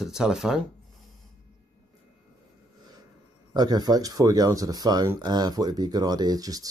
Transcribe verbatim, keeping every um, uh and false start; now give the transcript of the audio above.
To the telephone. Okay, folks, before we go onto the phone, uh, I thought it'd be a good idea just